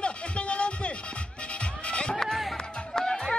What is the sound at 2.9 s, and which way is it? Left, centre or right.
Music, centre.